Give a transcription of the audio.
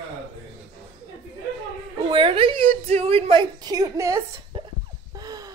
Where are you doing, my cuteness?